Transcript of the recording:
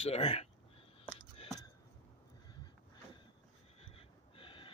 Sorry.